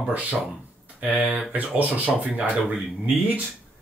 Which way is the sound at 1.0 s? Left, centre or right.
Right.